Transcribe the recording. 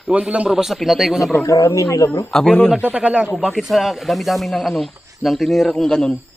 Iwan ko lang bro, basta pinatay ko na bro. Karami nila bro. Pero Abo yun. nagtataka lang ako bakit sa dami-dami ng ano, ng tinira kong ganun.